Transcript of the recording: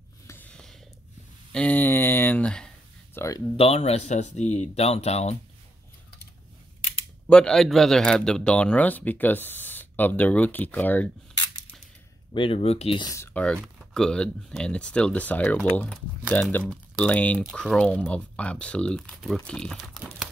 And sorry, Donruss has the downtown. But I'd rather have the Donruss because of the rookie card. Rated rookies are good and it's still desirable than the plain chrome of absolute rookie.